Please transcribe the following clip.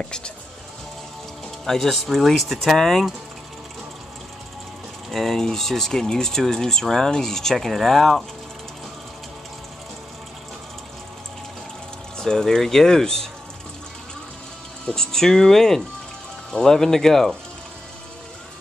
Next. I just released the tang, and he's just getting used to his new surroundings. He's checking it out. So there he goes. It's 2 in, 11 to go.